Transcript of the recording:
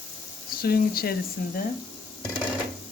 Suyun içerisinde.